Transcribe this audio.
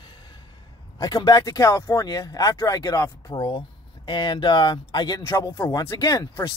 I come back to California after I get off of parole, and I get in trouble for, once again, for